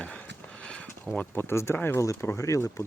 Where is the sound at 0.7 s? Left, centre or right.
Centre.